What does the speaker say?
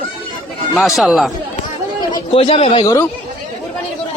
মাশাআল্লাহ। কই যাবে ভাই গরু?